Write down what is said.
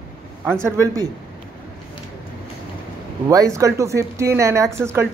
Answer will be y is equal to 15 and x is equal